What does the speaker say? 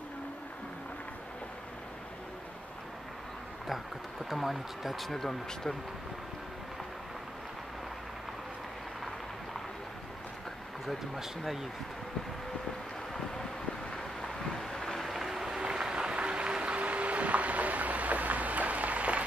Так, это какой-то маленький дачный домик, что ли? Так, сзади машина едет.